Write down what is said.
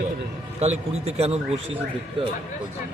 তাহলে 20-তে কেন বসিয়েছে দেখতে হবে।